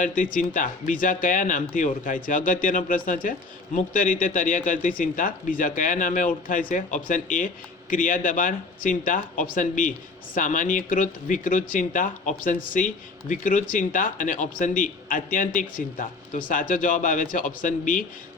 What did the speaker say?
કરતી ચિંતા બીજા કયા નામથી ઓળખાય છે? અગત્યનો પ્રશ્ન છે. મુક્ત રીતે તર્યા કરતી ચિંતા બીજા કયા નામે ઓળખાય છે? ઓપ્શન એ ક્રિયા દબાણ ચિંતા, ઓપ્શન બી સામાન્યકૃત વિકૃત ચિંતા, ઓપ્શન સી વિકૃત ચિંતા અને ઓપ્શન ડી આત્યંતિક ચિંતા. તો સાચો જવાબ આવે છે ઓપ્શન બી.